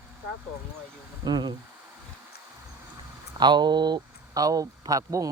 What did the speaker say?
ถ้าสองหน่วยอยู่มัน เอาผักบุ้ง